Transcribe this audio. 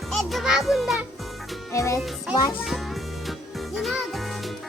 Evde var bunda. Evet var. Yine aldık.